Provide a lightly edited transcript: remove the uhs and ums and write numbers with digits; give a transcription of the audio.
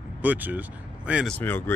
Butchers. Man, it smells great.